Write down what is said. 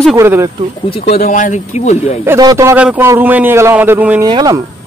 খুশি করে দেবে একটু। খুশি করে দেবো মানে কি বলতে চাই? এই ধরো তোমাকে আমি কোনো রুমে নিয়ে গেলাম, আমাদের রুমে নিয়ে গেলাম।